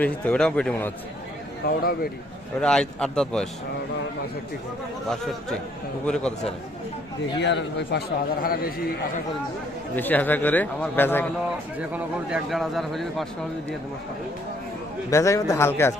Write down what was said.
বেশি তো, ওটাও বেটি মনে হচ্ছে। ওটাও বেটি। ওটা 8 দাঁত বয়স। 62। 62। উপরে কত চালেন? দেখি আর ওই 500 হাজার হারা বেশি আশা করি না। বেশি আশা করে। বেচা আমার কথা হলো যে কোনো গরুতে 1-1.5 হাজার হলে 500 হলে দিয়ে দেবো। বেচা কিন্তু হালকা আছে।